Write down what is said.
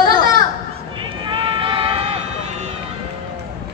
どうぞ。